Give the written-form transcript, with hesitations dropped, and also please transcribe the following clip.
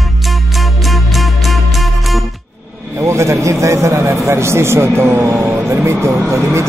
Εγώ καταρχήν θα ήθελα να ευχαριστήσω τον Δημήτρη.